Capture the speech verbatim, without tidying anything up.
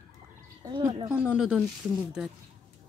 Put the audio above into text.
No, no, no, don't remove that.